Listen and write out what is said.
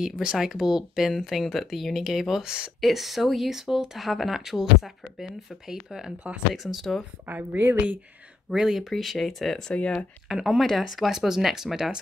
Recyclable bin thing that the uni gave us. It's so useful to have an actual separate bin for paper and plastics and stuff. I really, really appreciate it. So yeah. And on my desk, well, I suppose next to my desk,